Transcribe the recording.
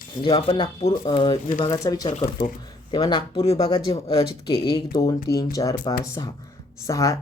जेव्हा आपण नागपूर विभागाचा विचार करतो तेव्हा नागपूर विभागात जितके 1, 2, 3, 4, 5, 6, 6.